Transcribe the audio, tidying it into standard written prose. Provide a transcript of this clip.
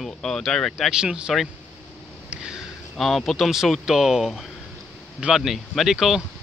Direct action, sorry. A potom jsou to 2 dny medical.